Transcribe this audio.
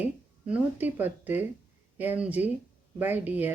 110 mg/dL.